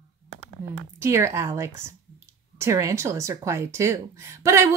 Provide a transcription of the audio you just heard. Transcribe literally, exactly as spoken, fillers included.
Dear Alex, tarantulas are quiet too, but I would.